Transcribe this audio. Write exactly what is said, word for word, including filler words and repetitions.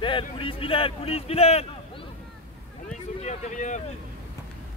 Bilal, coulisse, Bilal, coulisse, Bilal. Anis, ok, intérieur.